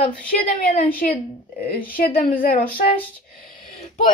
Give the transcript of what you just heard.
71706.